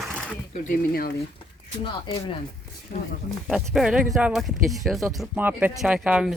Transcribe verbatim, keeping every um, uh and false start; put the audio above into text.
Dur demini alayım. Şunu al, Evren. Şunu al. Evet, böyle güzel vakit geçiriyoruz. Oturup muhabbet, çay kahvemizi.